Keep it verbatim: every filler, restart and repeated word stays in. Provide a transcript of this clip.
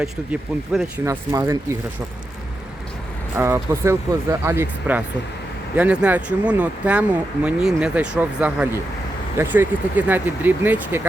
Тут є пункт видачі, у нас магазин іграшок. Е, Посилку з Аліекспресу. Я не знаю чому, але Temu мені не зайшов взагалі. Якщо якісь такі, знаєте, дрібнички,